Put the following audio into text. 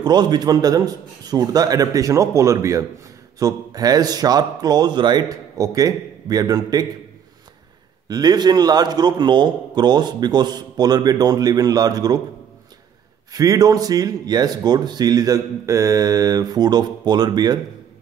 Cross which one doesn't suit the adaptation of polar bear. So has sharp claws, right? Okay, we have done tick. Lives in large group, no, cross, because polar bear don't live in large group. Feed on seal, yes, good. Seal is a food of polar bear.